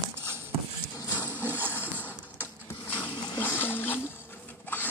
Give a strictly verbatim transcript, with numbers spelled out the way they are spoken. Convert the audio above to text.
Kosondi.